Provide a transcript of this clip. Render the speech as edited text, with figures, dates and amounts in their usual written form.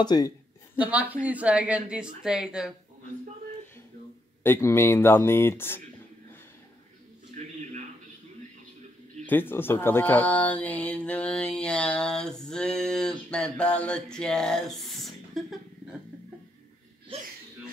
Dat mag je niet zeggen in deze tijden. Ik meen dat niet. Dit, zo kan ik haar. Halleluja, soep met balletjes.